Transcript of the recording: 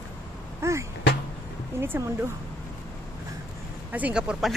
Ay, init sa mundo. Ah, Singapore pala.